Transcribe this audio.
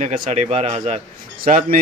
का 12,500। साथ में।